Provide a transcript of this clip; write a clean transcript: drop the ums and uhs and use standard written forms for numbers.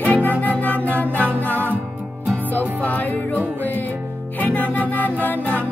Hey na na na na na na, so far away. Hey na na na na na.